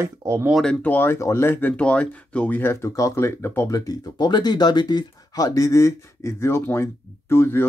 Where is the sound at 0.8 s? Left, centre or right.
Left.